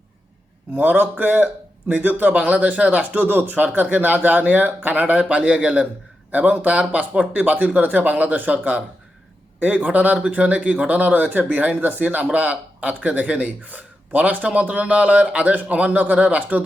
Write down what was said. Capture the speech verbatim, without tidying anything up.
মরক্কোয় নিযুক্ত বাংলাদেশের রাষ্ট্রদূত সরকারকে না জানিয়ে কানাডায় পালিয়ে গেলেন এবং তার পাসপোর্টটি বাতিল করেছে বাংলাদেশ সরকার। এই ঘটনার পিছনে কি ঘটনা রয়েছে, behind the scene আমরা আজকে দেখে নিই। পররাষ্ট্র মন্ত্রণালয়ের আদেশ অমান্য করে রাষ্ট্রদূত।